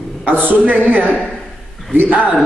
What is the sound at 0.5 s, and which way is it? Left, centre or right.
Speech, right.